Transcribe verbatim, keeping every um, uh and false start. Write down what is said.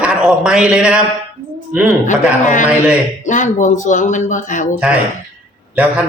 กาศออกไมค์เลยนะครับ อืมประกาศออกไมค์เลย งานบวงสรวงมันบ่ค่ะโอปอ ใช่ แล้วท่าน